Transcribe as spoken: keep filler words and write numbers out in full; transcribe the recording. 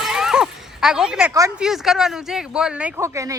આ કોકને કન્ફ્યુઝ કરવાનું છે કે બોલ નાખો કે નહીં.